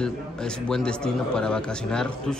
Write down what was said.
Es un buen destino para vacacionar. Tú